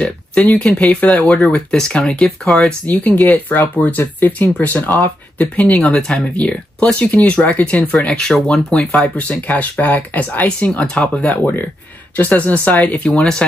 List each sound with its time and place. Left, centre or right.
0.0 s a sound: centre
0.5 s speech: centre
8.2 s speech: centre
9.3 s speech: left